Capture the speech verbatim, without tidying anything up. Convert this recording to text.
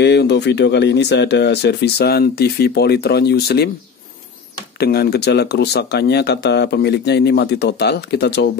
Oke, untuk video kali ini saya ada servisan T V Polytron U-Slim. Dengan gejala kerusakannya, kata pemiliknya ini mati total. Kita coba.